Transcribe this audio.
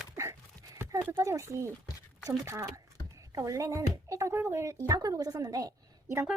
하나도 빠짐없이 전부 다. 그러니까 원래는 1단 콜북을 2단 콜북을 썼었는데 2단.